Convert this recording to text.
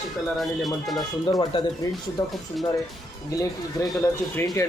Colour आणि lemon colour सुंदर वाटतात. ते प्रिंटसुद्धा खूप सुंदर आहे. ग्रे कलरची प्रिंट.